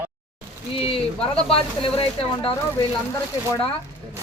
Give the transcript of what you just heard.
ఈ వరద బాధితులు ఎవరైతే ఉండారో వీళ్ళందరికీ కూడా.